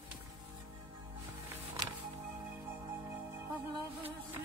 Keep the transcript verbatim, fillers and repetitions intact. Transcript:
Of lovers.